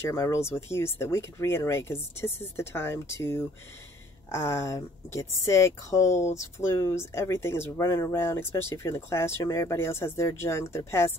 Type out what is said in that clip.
Share my rules with you so that we could reiterate, because this is the time to get sick, colds, flus, everything is running around, especially if you're in the classroom. Everybody else has their junk. They're passing.